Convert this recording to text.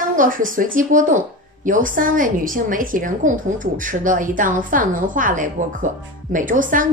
三个是随机波动，由三位女性媒体人共同主持的一档泛文化类播客，每周三。